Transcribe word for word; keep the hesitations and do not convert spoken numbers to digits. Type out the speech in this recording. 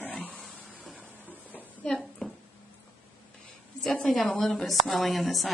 Yep. He's definitely got a little bit of swelling in this eye.